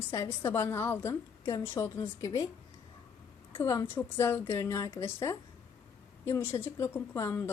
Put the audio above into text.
Servis tabağına aldım. Görmüş olduğunuz gibi kıvamı çok güzel görünüyor arkadaşlar. Yumuşacık lokum kıvamında.